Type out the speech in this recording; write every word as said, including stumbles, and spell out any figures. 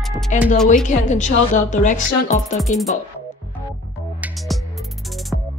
And we can control the direction of the gimbal.